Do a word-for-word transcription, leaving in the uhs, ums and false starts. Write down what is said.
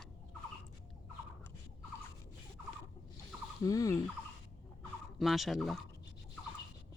হুম, মাশাল্লাহ।